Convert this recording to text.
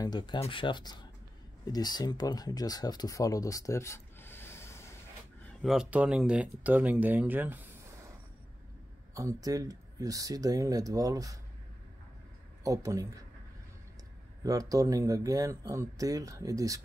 The camshaft, it is simple, you just have to follow the steps. You are turning the engine until you see the inlet valve opening. You are turning again until it is